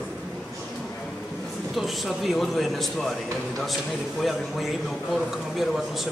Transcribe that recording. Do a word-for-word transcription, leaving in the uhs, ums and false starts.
To su sad dvije odvojene stvari, je li, da se negdje pojavi moje ime u porukama, vjerojatno se